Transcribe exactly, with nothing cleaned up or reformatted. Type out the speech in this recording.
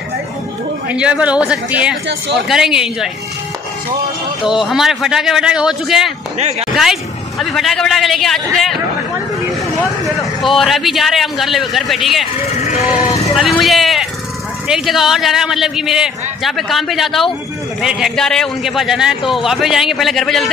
Enjoyable हो सकती है और करेंगे एंजॉय। तो हमारे फटाके वटाके हो चुके हैं गाइस, अभी फटाके वटाके लेके आ चुके हैं और अभी जा रहे हैं हम घर ले घर पे, ठीक है। तो अभी मुझे एक जगह और जाना है, मतलब कि मेरे जहाँ पे काम पे जाता हूँ, मेरे ठेकेदार है उनके पास जाना है, तो वहाँ पे जाएंगे, पहले घर पे चलते हैं।